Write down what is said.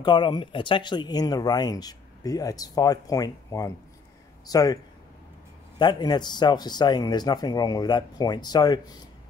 It's actually in the range. It's 5.1. So that in itself is saying there's nothing wrong with that point. So